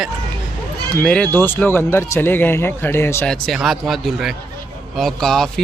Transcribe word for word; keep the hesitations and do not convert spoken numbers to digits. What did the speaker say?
मेरे दोस्त लोग अंदर चले गए हैं, खड़े हैं शायद से, हाथ वाथ धुल रहे हैं और काफ़ी।